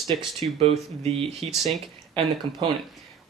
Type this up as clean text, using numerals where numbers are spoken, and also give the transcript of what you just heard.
Sticks to both the heatsink and the component.